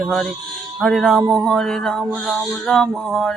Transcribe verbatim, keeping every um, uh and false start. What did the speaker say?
Hare, Hare Ram Hare Ram Ram Ram Hare.